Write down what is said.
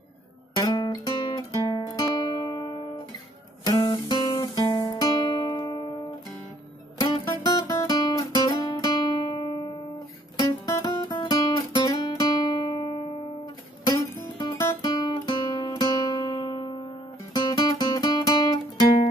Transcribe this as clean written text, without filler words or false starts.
(no speech)